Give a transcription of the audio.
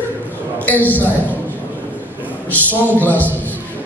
Inside, sunglasses.